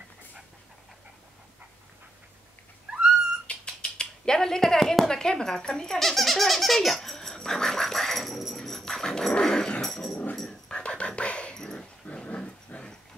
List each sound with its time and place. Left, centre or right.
3.4 s speech: centre
10.3 s dog: centre
10.7 s dog: left
12.7 s dog: left